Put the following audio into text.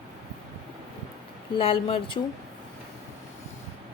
લાલ મરચું.